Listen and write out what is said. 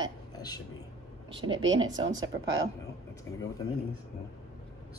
That should be. Should it be in its own separate pile? No, it's gonna go with the minis. No.